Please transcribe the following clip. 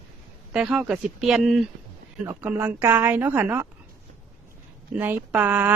แต่เฮาก็สิเปลี่ยน ออกกำลังกายเนาะค่ะเนาะ ในป่า